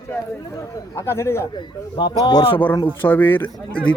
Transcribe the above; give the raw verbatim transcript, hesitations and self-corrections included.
বর্ষবরণ উৎসবের।